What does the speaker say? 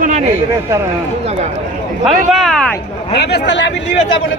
ভাই। আমি লিয়ে যাবো।